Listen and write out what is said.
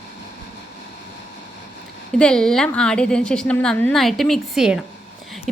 ഇതെല്ലാം ആഡ് ചെയ്തതിന് ശേഷം നമ്മൾ നന്നായിട്ട് മിക്സ് ചെയ്യണം.